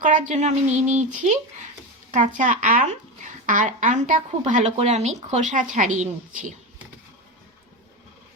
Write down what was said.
করার জন্য আমি নিয়ে নিয়েছি কাঁচা আম, আর আমটা খুব ভালো করে আমি খোসা ছাড়িয়ে নিচ্ছি।